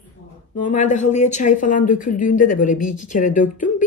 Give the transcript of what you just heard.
Normalde halıya çay falan döküldüğünde de böyle bir iki kere döktüm. Bir